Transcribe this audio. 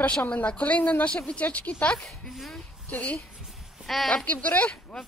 Zapraszamy na kolejne nasze wycieczki, tak? Mhm. Czyli łapki w górę?